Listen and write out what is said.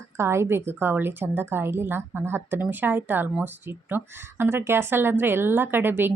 ಕಾಯಬೇಕು, ಕಾವಳಿ ಚೆಂದ ಕಾಯಲಿಲ್ಲ. ನಾನು 10 ನಿಮಿಷ ಆಯಿತು ಆಲ್ಮೋಸ್ಟ್ ಇಟ್ಟು. ಅಂದರೆ ಗ್ಯಾಸಲ್ಲಿ ಅಂದರೆ ಎಲ್ಲ ಕಡೆ ಬೆಂಕಿ.